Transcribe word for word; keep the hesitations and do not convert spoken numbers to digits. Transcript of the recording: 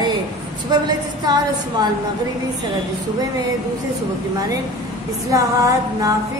सूबा बलूचिस्तान और शुमाल मगरबी सरहदी सूबे में दूसरे सूबों की मानिंद इस्लाहात नाफिज़।